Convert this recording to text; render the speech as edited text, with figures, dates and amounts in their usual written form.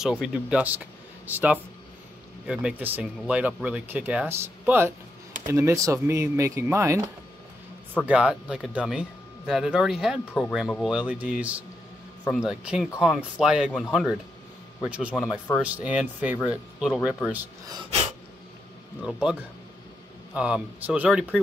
So if we do dusk stuff, it would make this thing light up really kick-ass. But in the midst of me making mine, forgot like a dummy that it already had programmable LEDs from the King Kong Flyegg 100, which was one of my first and favorite little rippers. Little bug. So it was already